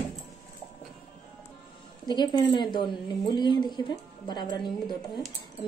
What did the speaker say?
देखिए फ्रेंड, मैंने 2 नींबू लिए हैं। देखिए फ्रेंड, बड़ा बड़ा नींबू 2 ठो है।